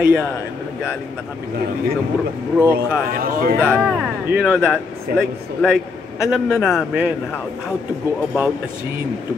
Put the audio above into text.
And nanggaling na kami kay Lino Brocka and all that. You know that? Like, alam na namin how to go about a scene to